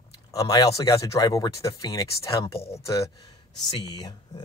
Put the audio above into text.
I also got to drive over to the Phoenix Temple to see.